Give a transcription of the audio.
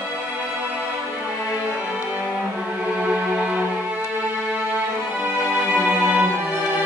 (no speech)